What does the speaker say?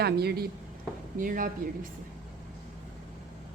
Mirabilis.